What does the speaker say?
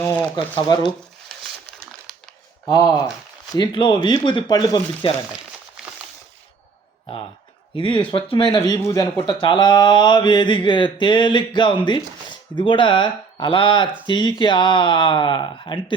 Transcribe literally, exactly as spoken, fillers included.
ఒక కవరు. దీంట్లో విభూతి పళ్ళు పంపించారంట. ఇది స్వచ్ఛమైన విభూది అనుకుంటా, చాలా వేది తేలిగ్గా ఉంది. ఇది కూడా అలా చెయ్యికి ఆ అంటి.